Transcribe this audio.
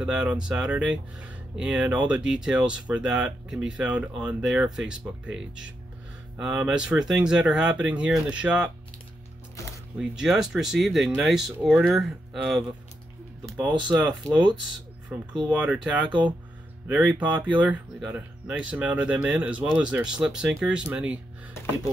To that on Saturday, and all the details for that can be found on their Facebook page. As for things that are happening here in the shop, we just received a nice order of the balsa floats from Coolwater Tackle. Very popular. We got a nice amount of them in, as well as their slip sinkers. Many people